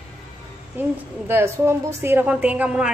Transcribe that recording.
இந்த சோம்பு, சீரகம், தேங்காய் மூணு.